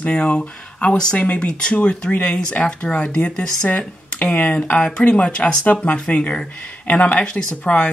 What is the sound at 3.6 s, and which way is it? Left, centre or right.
Speech, left.